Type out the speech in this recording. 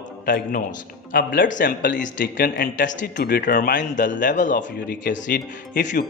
Diagnosed. A blood sample is taken and tested to determine the level of uric acid. If you